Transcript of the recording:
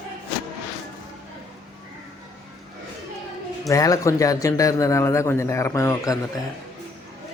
வேலை கொஞ்சம் அர்ஜென்ட்டாக இருந்ததுனால தான் கொஞ்சம் நேரமாக உட்காந்துட்டேன்.